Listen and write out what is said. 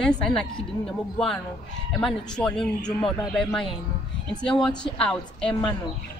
Mensah na Kidi mu na wɔboa no ɛma ne twerɛ ne ndwom a ɔde bɛma yɛn no. Nti yɛn watch out ɛma no.